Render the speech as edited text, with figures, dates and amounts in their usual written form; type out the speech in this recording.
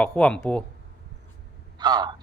ความปู่ อ้าว